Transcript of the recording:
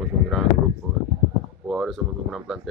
Un gran grupo de jugadores, somos un gran plantel.